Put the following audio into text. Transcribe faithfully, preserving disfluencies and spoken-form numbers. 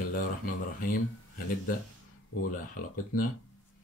الله الرحمن الرحيم. هنبدأ أولى حلقتنا.